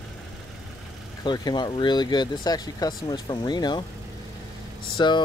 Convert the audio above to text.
Color came out really good. This actually customer is from Reno. So.